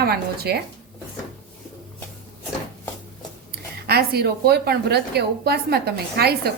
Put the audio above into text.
બનાવવાનો છે. આ શીરો કોઈ પણ વ્રત કે ઉપવાસમાં તમે ખાઈ શકો.